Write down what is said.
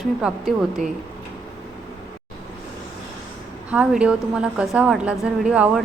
प्राप्ती होते. हा व्हिडिओ तुम्हाला कसा वाटला? जर व्हिडिओ आवडला.